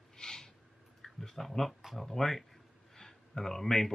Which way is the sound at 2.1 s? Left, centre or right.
Centre.